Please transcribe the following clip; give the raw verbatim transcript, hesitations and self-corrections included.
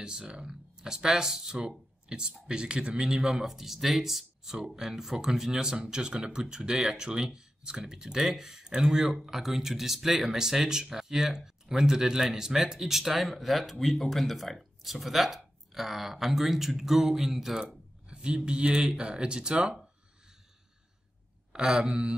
Is um, has passed. So it's basically the minimum of these dates. So, and for convenience, I'm just gonna put today, actually, it's gonna be today. And we are going to display a message uh, here when the deadline is met each time that we open the file. So for that, uh, I'm going to go in the V B A uh, editor. Um,